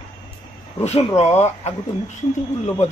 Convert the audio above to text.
ରସୁଣର ଆଉ ଗୋଟେ ମୁଖ ସୁନ୍ଦର।